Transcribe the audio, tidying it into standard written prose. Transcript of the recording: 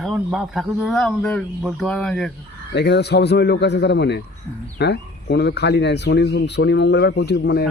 এখন বাপ ঠাকুর দাদা আমাদের বলতে পারে না যে। এখানে তো সবসময় লোক আছে তার মানে, হ্যাঁ, কোনো তো খালি নাই। শনি শনি মঙ্গলবার প্রচুর মানে।